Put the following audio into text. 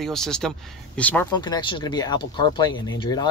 System. Your smartphone connection is going to be Apple CarPlay and Android.